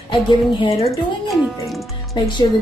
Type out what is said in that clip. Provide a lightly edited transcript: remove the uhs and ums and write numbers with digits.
at giving head or doing anything. Make sure that